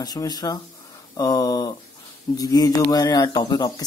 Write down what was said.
मिश्रा। ये जो मैंने आज टॉपिक आपके।